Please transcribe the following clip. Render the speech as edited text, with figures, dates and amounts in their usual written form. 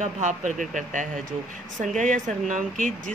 भाव प्रकट करता है। जो संज्ञा या सर्वनाम के जिस